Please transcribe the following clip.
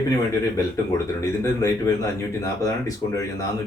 ഇതിന് വേണ്ടി ഒരു ബെൽറ്റും കൊടുത്തിട്ടുണ്ട്. ഇതിന്റെ റേറ്റ് വരുന്നത് 540 ആണ്. ഡിസ്കൗണ്ട് കഴിഞ്ഞ് 400.